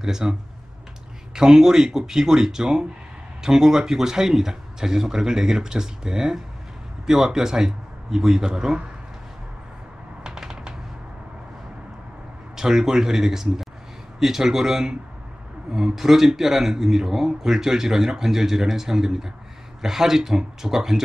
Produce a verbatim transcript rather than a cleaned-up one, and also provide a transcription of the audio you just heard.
그래서 경골이 있고 비골이 있죠. 경골과 비골 사이입니다. 자신 손가락을 네 개를 붙였을 때 뼈와 뼈 사이, 이 부위가 바로 절골혈이 되겠습니다. 이 절골은 어, 부러진 뼈라는 의미로 골절 질환이나 관절 질환에 사용됩니다. 하지통, 족과 관절